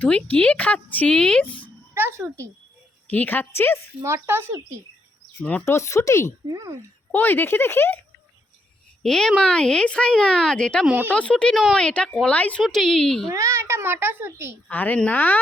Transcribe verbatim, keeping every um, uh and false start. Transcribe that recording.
তুই কি খাচ্ছিস? মটরশুঁটি। কি খাচ্ছিস? মটরশুঁটি। মটরশুঁটি? হুম। কই দেখি দেখি। এ মা, এই সাইনাজ, এটা মটরশুঁটি নয়, এটা কলাইশুঁটি। না, এটা মটরশুঁটি। আরে না।